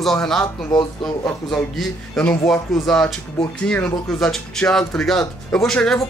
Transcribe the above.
O Renato, não vou acusar o Gui, eu não vou acusar, tipo, Boquinha, não vou acusar, tipo, o Thiago, tá ligado? Eu vou chegar e vou